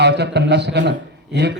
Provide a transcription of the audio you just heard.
50 second एक.